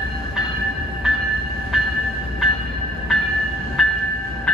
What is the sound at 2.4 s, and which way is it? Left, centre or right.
Train, centre.